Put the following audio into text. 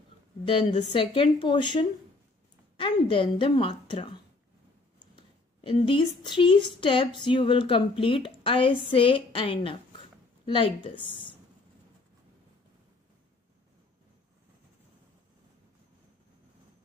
Then the second portion and then the matra. In these three steps you will complete I say Ainak like this.